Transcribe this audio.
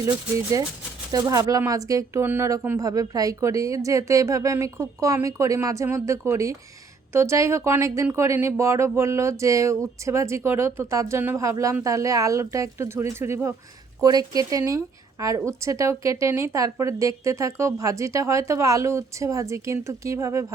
ফ্রিজে। তো ভাবলাম আজকে একটু অন্যরকমভাবে ফ্রাই করি, যেহেতু এইভাবে আমি খুব কমই করি, মাঝে মধ্যে করি। তো যাই হোক, অনেক দিন করিনি। বড় বলল যে উচ্ছে ভাজি করো, তো তার জন্য ভাবলাম তাহলে আলুটা একটু ঝুড়ি ঝুড়ি করে কেটে নিই আর উচ্ছেটাও কেটে নিই। তারপরে দেখতে থাকো ভাজিটা হয়তো বা আলু উচ্ছে ভাজি, কিন্তু কিভাবে।